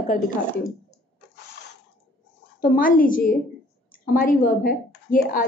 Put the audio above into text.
कर दिखाती हूँ। तो मान लीजिए हमारी वर्ब है ये।